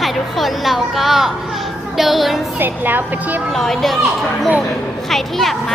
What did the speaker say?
ค่ะทุกคนเราก็ เดินเสร็จแล้วไปเรียบร้อยเดินทุกมุมใครที่อยากมา